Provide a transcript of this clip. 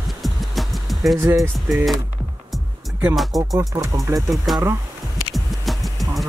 Es quemacocos por completo el carro. Vamos a